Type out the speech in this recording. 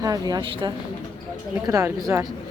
Her yaşta ne kadar güzel.